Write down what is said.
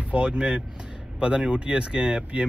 फौज में पता नहीं OTS के हैं, PM।